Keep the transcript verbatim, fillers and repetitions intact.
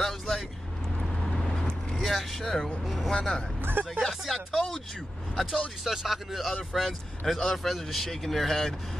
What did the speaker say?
I was like, yeah, sure, why not? He's like, yeah, see, I told you. I told you. He starts talking to the other friends, and his other friends are just shaking their head.